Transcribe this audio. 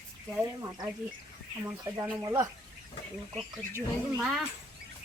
જય માતાજી, અમન ખજાનો મળે એવું કોક કરજો માં.